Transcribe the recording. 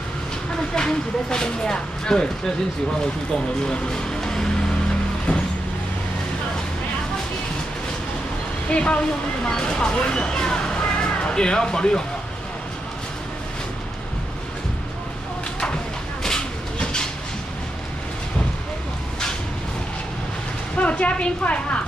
他们下星期要收东西啊？对，下星期换回去共和路那边。可以帮我用那个吗？保温的。也要保丽龙啊。帮我加冰块哈。